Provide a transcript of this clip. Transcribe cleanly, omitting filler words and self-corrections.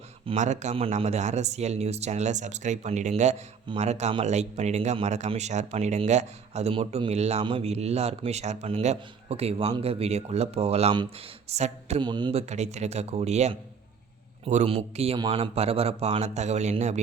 மறக்காமல் நமது அரசியல் நியூஸ் சேனலை சப்ஸ்கிரைப் பண்ணிவிடுங்க, மறக்காமல் லைக் பண்ணிவிடுங்க, மறக்காமல் ஷேர் பண்ணிவிடுங்க. அது மட்டும் இல்லாமல் எல்லாருக்குமே ஷேர் பண்ணுங்கள். ஓகே, வாங்க வீடியோக்குள்ளே போகலாம். சற்று முன்பு கிடைத்திருக்கக்கூடிய ஒரு முக்கியமான பரபரப்பான தகவல் என்ன?